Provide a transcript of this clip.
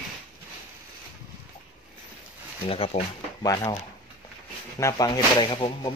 นี่แหละครับผม บ้านเฮา นาปังเฮ็ดบ่ได้ครับผม บ่